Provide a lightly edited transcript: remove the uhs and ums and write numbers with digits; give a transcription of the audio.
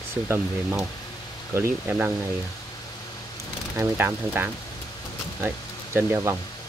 Sưu tầm về màu. Clip em đăng ngày 28 tháng 8. Đấy, chân đeo vòng.